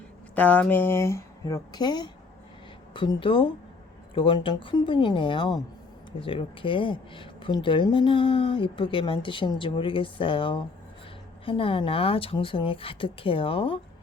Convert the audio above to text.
그 다음에 이렇게 분도 요건 좀 큰 분이네요. 그래서 이렇게 분도 얼마나 이쁘게 만드시는지 모르겠어요. 하나하나 정성이 가득해요.